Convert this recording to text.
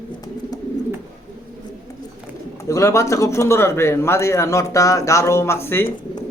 এগুলোর বাচ্চা খুব সুন্দর আসবে। মাদি নটটা গাঢ় মাক্সি।